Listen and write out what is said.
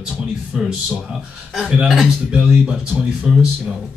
21st. So how could I lose the belly by the 21st? You know.